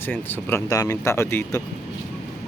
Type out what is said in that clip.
Sobrang daming tao dito.